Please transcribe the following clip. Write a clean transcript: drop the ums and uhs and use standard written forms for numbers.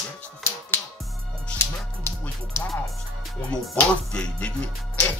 Max the fuck out. I'm smacking you and your moms on your birthday, nigga. At